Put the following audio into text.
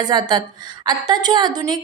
जातात. आत्ताचे आधुनिक.